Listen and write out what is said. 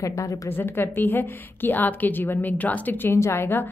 घटना रिप्रेजेंट करती है कि आपके जीवन में एक ड्रास्टिक चेंज आएगा।